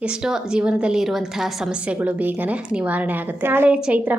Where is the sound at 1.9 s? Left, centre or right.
Right.